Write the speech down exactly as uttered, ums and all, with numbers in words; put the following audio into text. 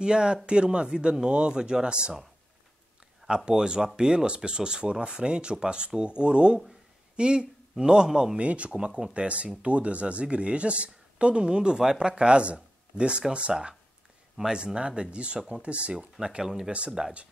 E a ter uma vida nova de oração. Após o apelo, as pessoas foram à frente, o pastor orou e, normalmente, como acontece em todas as igrejas, todo mundo vai para casa descansar. Mas nada disso aconteceu naquela universidade.